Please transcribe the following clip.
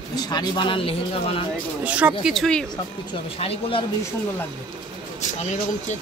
শাড়ি বানান, লেহেঙ্গা বানান, সবকিছুই। সব কিছু হবে। শাড়িগুলো আরো বেশি সুন্দর লাগবে, কারণ এরকম চেক।